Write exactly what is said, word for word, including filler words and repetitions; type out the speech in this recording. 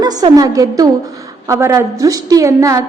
ಮನಸ್ಸನ್ನ ಗೆದ್ದು ಅವರ ದೃಷ್ಟಿಯನ್ನ.